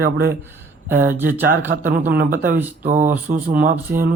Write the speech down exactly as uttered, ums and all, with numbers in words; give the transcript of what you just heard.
આપણે જે ચાર ખાતર હું તમને બતાવીશ તો શું શું માપ છે એનું.